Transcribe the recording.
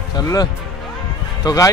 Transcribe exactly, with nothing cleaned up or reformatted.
चल। तो गाइस।